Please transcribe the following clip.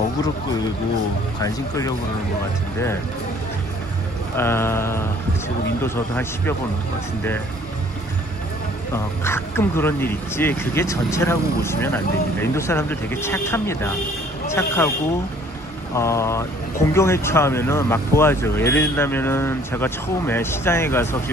어그로 끌고 관심 끌려고 그러는 것 같은데, 지금 인도 저도 한 10여 번 온 것 같은데, 가끔 그런 일 있지 그게 전체라고 보시면 안 됩니다. 인도 사람들 되게 착합니다. 착하고 곤경에 처하면은 막 도와줘요. 예를 들자면은 제가 처음에 시장에 가서